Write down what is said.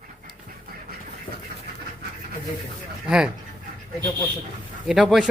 হ্যাঁ, এটা 65। এটাও।